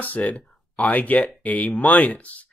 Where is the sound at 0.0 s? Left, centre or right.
Left.